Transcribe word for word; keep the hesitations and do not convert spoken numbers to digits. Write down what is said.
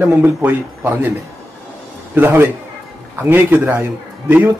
മുമ്പിൽ പോയി പറഞ്ഞില്ലേ, പിതാവേ, അങ്ങേക്കെതിരായും ദൈവ